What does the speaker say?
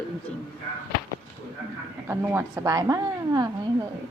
จริงๆแล้วก็นวดสบายมากนี่เลย